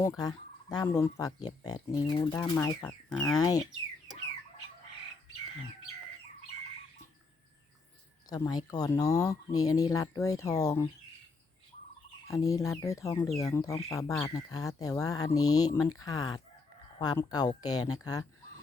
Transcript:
ค่ะ ด้ามรวมฝักเหยียบ8 นิ้ว ด้ามไม้ฝักไม้ ค่ะ สมัยก่อนเนาะนี่อันนี้รัดด้วยทอง อันนี้รัดด้วยทองเหลืองทองฝาบาทนะคะ แต่ว่าอันนี้มันขาดความเก่าแก่นะคะ